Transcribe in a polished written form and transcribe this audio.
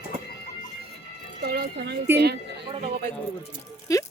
ತಿನ್.